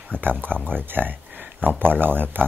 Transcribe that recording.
มาทำความเข้าใจหลวงพ่อเล่าให้ฟัง